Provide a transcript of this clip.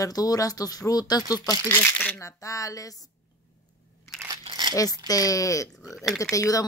Verduras, tus frutas, tus pastillas prenatales. El que te ayuda.